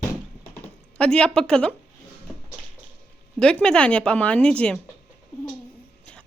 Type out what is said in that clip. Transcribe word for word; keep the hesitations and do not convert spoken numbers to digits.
Hadi yap bakalım. Dökmeden yap ama anneciğim.